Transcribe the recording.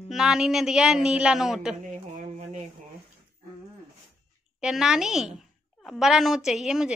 नानी ने दिया है नीला नोट। क्या नानी, बड़ा नोट चाहिए मुझे।